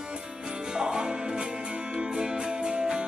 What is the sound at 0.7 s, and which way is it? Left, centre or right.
Music, right.